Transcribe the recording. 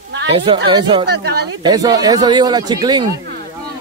Eso dijo la Chiclín.